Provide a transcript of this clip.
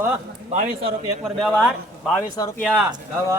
2200 રૂપિયા, એક વાર, બે વાર, 2200 રૂપિયા.